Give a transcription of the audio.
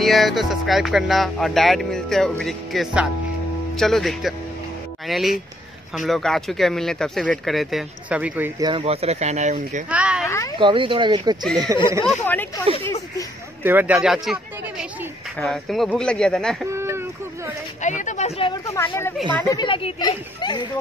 नहीं आए तो सब्सक्राइब करना और डायरेक्ट मिलते हैं अभिरिक के साथ। चलो देखते हैं। फाइनली हम लोग आ चुके हैं मिलने, तब से वेट कर रहे थे सभी कोई। इधर में बहुत सारे फैन आए उनके। कभी थोड़ा वेट করছিলে? অনেক কষ্টে এসেছি। তো এবার যাচ্ছি। থেকে বেশি। हाँ, तुमको भूख लग गया था ना? खूब जोरे। अरे ये तो बस ड्राइवर को मारने भी लगी थी।